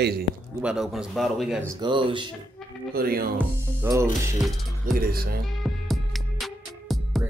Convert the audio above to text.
Crazy. We about to open this bottle. We got this gold shit. Hoodie on. Gold shit. Look at this, man.